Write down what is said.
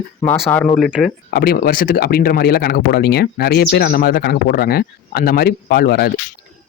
மாதம் 600 லிட்ரு அப்படி வருஷத்துக்கு அப்படின்ற மாதிரியெல்லாம் கணக்கு போடாதீங்க. நிறைய பேர் அந்த மாதிரி தான் கணக்கு போடுறாங்க. அந்த மாதிரி பால் வராது.